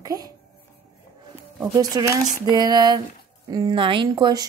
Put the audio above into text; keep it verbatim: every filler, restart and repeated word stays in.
Okay. Okay students, there are nine questions.